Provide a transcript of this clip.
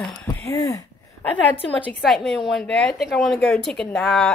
I've had too much excitement in one day. I think I want to go take a nap.